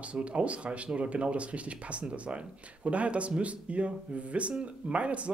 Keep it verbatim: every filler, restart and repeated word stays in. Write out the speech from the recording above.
Absolut ausreichen oder genau das richtig Passende sein. Von daher, das müsst ihr wissen. Meine